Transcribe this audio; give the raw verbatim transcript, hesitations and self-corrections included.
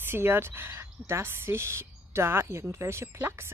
Passiert, dass sich da irgendwelche Plaques